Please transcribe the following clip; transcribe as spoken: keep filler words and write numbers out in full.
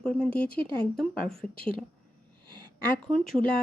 পরিমাণ দিয়েছি এটা একদম পারফেক্ট ছিল। এখন চুলা।